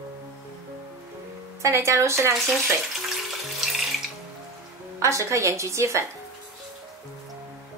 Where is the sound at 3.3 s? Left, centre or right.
Centre.